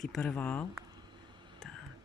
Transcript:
Перевал. Так.